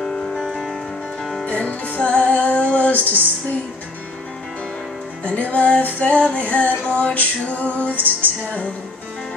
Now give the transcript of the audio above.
And if I was to sleep, I knew my family had more truth to tell.